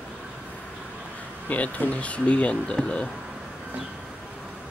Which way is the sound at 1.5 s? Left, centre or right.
Left.